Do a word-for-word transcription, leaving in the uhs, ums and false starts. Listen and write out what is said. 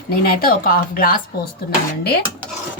నేనైతే ఒక half glass పోస్తున్నానండి.